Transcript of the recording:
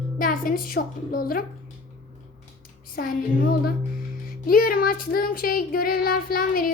Derseniz çok mutlu olurum. Bir saniye, ne oldu? Biliyorum, açtığım şey görevler falan veriyor.